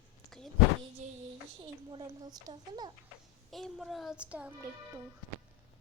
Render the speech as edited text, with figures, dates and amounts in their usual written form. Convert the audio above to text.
এই যে এই মডেল হাউসটা আছে না, এই মডেল হাউসটা আমরা একটু।